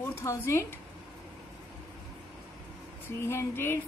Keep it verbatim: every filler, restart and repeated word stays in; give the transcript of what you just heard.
Four thousand three hundred.